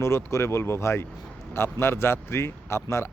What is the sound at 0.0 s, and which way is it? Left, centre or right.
Speech, left.